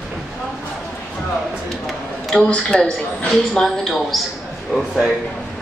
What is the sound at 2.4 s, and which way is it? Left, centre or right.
Speech, centre.